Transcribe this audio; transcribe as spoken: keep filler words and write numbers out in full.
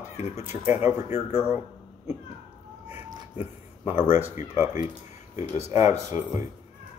Can you put your head over here, girl? My rescue puppy. It was absolutely